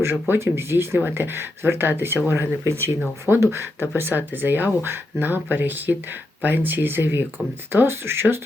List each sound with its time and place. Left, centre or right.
0.0 s speech: right